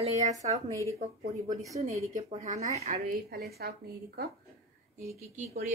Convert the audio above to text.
এয়া চাওক, নেইৰিকক পঢ়িব দিছোঁ, নেইৰিকে পঢ়া নাই। আৰু এইফালে চাওক নেইৰিকক, নেইৰিকে কি কৰি।